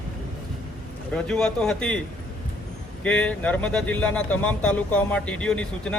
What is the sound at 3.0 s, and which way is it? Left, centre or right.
Speech, centre.